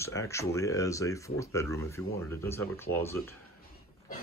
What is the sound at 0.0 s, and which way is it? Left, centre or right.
Speech, centre.